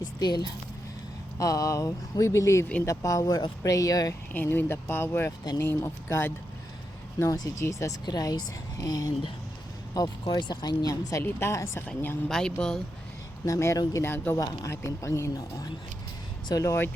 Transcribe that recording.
Still, we believe in the power of prayer and in the power of the name of God, no, si Jesus Christ, and of course sa kanyang salita, sa kanyang Bible na merong ginagawa ang ating Panginoon. So Lord,